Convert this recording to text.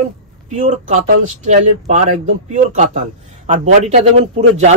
Pure কাতান স্টাইলের পার, একদম পিওর কাতান। আর বডিটা দেখবেন পুরো জাল।